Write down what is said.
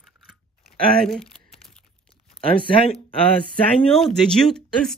Samuel, did you